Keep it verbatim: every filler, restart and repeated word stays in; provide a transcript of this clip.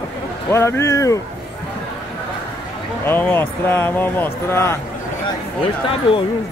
Bora, Bill! Vamos mostrar, vamos mostrar. Hoje tá boa, viu?